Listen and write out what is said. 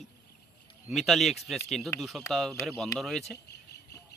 Mitali express কিন্তু 2 সপ্তাহ ধরে বন্ধ রয়েছে।